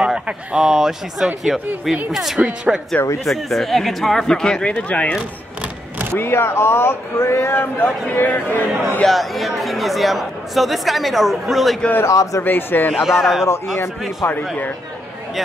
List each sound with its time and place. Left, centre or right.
0.0 s speech: right
0.7 s speech: centre
2.3 s speech: centre
3.3 s speech: centre; by 5.2 s left
6.1 s speech: left
8.1 s speech: left
9.0 s speech: centre
12.0 s a man's voice: left
12.4 s speech: left
12.9 s speech: centre
14.2 s speech: left